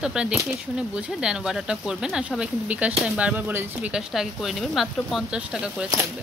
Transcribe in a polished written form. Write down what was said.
তো আপনারা দেখে শুনে বুঝে দেন অর্ডারটা করবেন। আর সবাই কিন্তু বিকাশটা আমি বারবার বলে দিচ্ছি, বিকাশটা আগে করে নেবেন। মাত্র 50 টাকা করে থাকবে।